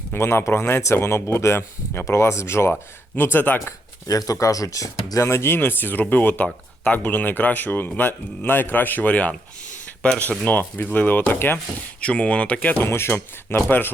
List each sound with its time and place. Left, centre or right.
0.1 s speech: left
3.2 s speech: left
4.0 s speech: left
5.5 s speech: left
11.9 s speech: centre
12.7 s speech: left